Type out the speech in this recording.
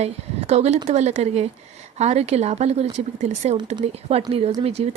కౌగిలింత వల్ల కలిగే ఆరోగ్య లాభాల గురించి మీకు తెలిసే ఉంటుంది. వాటిని ఈరోజు మీ జీవిత.